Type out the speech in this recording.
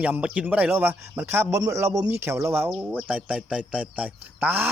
ยำบ่กินบ่ได้แล้ววะ มันคาบบ่ ลาวบ่มีแข้วแล้ววะ โอ้ย ตาย ตาย ตาย ตาย ตาย ตา